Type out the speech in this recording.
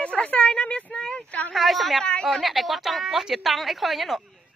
ស្រស់ស្រាយណាស់មានស្នេហ៍ហើយសម្រាប់អ្នកដែលគាត់ចង់បោះជាតង់អីឃើញហ្នឹង។